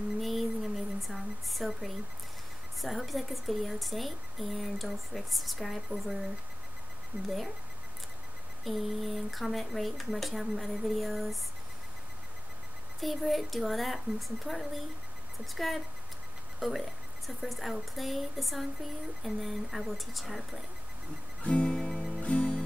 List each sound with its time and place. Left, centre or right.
0.2 s a sound: centre
2.8 s speech: centre
7.2 s speech: centre
8.6 s speech: centre
13.0 s speech: centre
21.4 s music: left
21.6 s music: centre
22.2 s music: left